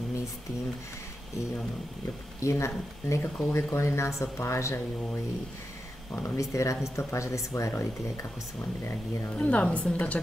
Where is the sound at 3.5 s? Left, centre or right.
Left.